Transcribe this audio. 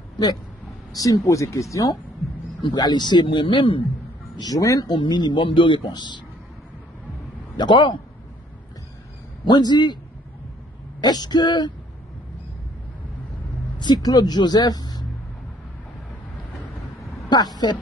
Men, si m poze kesyon, m pral eseye mwen menm jwenn yon minimòm de repons. Dakò? Mwen di, èske Ti Claude Joseph pa fè.